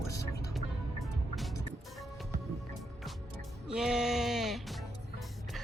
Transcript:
같습니다. 예.